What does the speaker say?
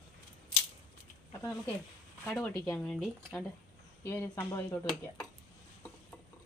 അപ്പോൾ നമുക്ക് കടുക് പൊട്ടിക്കാൻ വേണ്ടി കണ്ട് ഈ ഒരു സംഭവം ഇതിലോട്ട് വയ്ക്കാം.